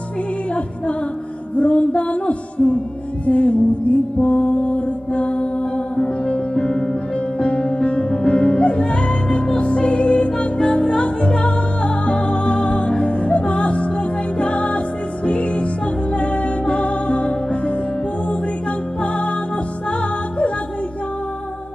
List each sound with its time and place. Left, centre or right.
1.6 s music: left
19.9 s music: left